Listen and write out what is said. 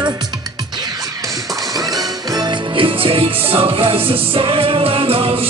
It takes all kinds to sail an ocean.